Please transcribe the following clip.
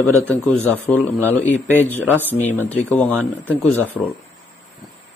Daripada Tengku Zafrul melalui page rasmi Menteri Kewangan Tengku Zafrul.